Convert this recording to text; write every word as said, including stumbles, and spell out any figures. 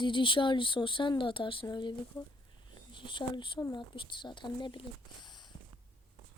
Richarlison, sen de atarsın öyle bir gol. Richarlison mu atmıştı zaten, ne bileyim.